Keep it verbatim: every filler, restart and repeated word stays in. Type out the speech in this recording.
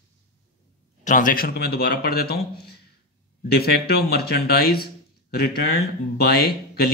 Transaction को मैं दोबारा पढ़ देता हूँ। Defective merchandise return by.